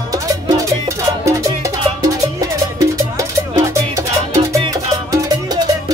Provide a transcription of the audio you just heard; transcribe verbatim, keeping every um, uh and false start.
La pizza, la pizza. La pizza, la pizza.